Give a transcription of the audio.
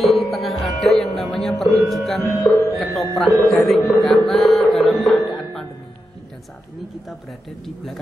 Tengah ada yang namanya pertunjukan ketoprak daring karena dalam keadaan pandemi. Dan saat ini kita berada di belakang.